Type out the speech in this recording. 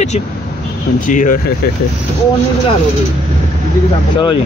وچ۔ جی۔ اوہ نہیں بنا لو جی۔ چلو جی۔